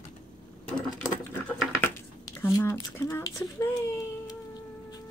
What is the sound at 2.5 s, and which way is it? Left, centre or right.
Speech, centre.